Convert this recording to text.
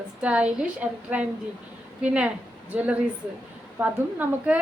Stylish and trendy. പിന്നെ jewelleries, അപ്പം അതും നമുക്ക്.